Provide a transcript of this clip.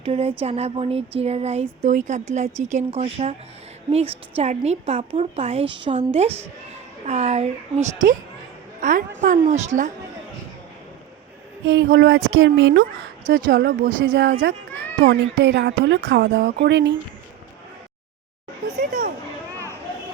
ভটুরে, চানা পনির, জিরা রাইস, দই কাতলা, চিকেন কষা, মিক্সড চাটনি, পাঁপড়, পায়েস, সন্দেশ আর মিষ্টি আর পান মশলা। এই হলো আজকের মেনু। তো চলো বসে যাওয়া যাক। তো অনেকটাই রাত হলো, খাওয়া দাওয়া করে নিই। খুশি তো?